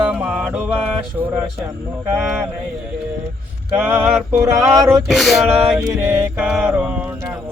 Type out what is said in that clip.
ಮಾಡುವ ಶೂರ ಷಣ್ಮುಖನಯ್ಯಗೆ ಕರ್ಪೂರಾರುತಿ ಬೆಳಗಿರೆ ಕಾರುಣ್ಯ.